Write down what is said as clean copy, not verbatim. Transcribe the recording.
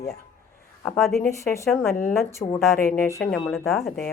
അപ്പോൾ അതിന് ശേഷം നല്ല ചൂടാറിയതിന് ശേഷം നമ്മളിതാ.